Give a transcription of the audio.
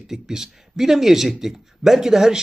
Biz. Bilemeyecektik. Belki de her